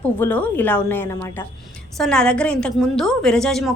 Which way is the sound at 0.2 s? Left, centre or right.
Centre.